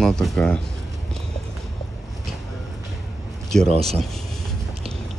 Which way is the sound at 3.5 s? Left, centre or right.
Centre.